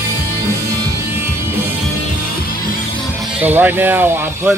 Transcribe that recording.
So right now I'm putting